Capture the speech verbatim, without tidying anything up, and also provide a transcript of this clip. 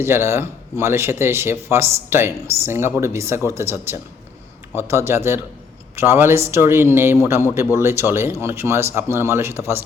যারা মালয়েশিয়াতে এসে ফার্স্ট টাইম সিঙ্গাপুরে ভিসা করতে চাচ্ছেন, অর্থাৎ যাদের ট্রাভেল হিস্টোরি নেই মোটামুটি বললেই চলে, অনেক সময় আপনারা মালয়েশিয়াতে ফার্স্ট।